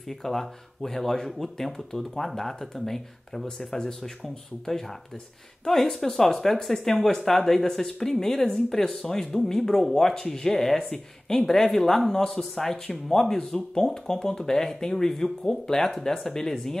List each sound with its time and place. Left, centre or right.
0.1 s speech: centre